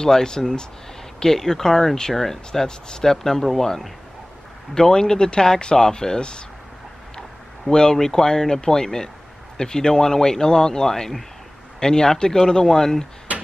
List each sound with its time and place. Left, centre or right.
0.0 s speech: centre
7.7 s speech: centre